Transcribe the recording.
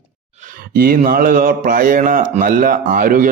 ഈ നാളുകാർ പ്രായേണ നല്ല ആരോഗ്യ.